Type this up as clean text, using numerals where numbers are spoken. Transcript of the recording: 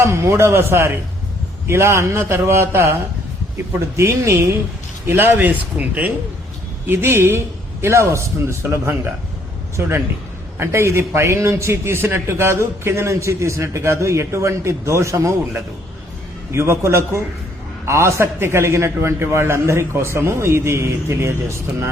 మూడవసారి ఇలా అన్న తర్వాత ఇప్పుడు దీన్ని ఇలా వేసుకుంటే ఇది ఇలా వస్తుంది సులభంగా. చూడండి, అంటే ఇది పైనుంచి తీసినట్టు కాదు, కింద నుంచి తీసినట్టు కాదు, ఎటువంటి దోషము ఉండదు. యువకులకు, ఆసక్తి కలిగినటువంటి వాళ్ళందరి కోసము ఇది తెలియజేస్తున్నాను.